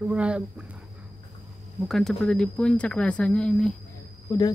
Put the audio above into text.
Bukan seperti di puncak rasanya ini. Udah.